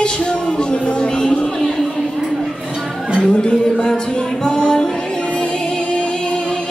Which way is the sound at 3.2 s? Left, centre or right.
Left.